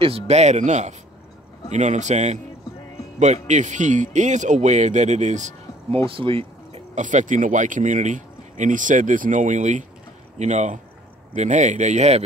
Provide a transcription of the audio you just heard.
It's bad enough. You know what I'm saying? But if he is aware that it is mostly affecting the white community, and he said this knowingly, then hey, there you have it.